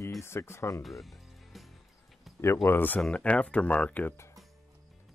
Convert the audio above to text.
E600. It was an aftermarket.